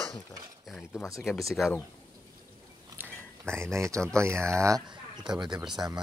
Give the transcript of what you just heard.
Ya, itu masuknya besi karung. Nah, ini contoh ya, kita belajar bersama.